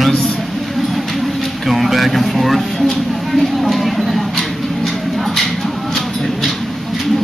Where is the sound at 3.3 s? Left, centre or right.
Centre.